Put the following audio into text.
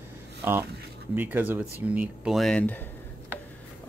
Because of its unique blend.